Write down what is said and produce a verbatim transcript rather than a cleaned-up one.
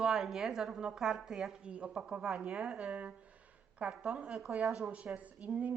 Wizualnie zarówno karty, jak i opakowanie, karton kojarzą się z innymi.